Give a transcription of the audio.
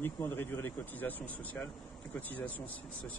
Uniquement de réduire les cotisations sociales. Les cotisations sociales.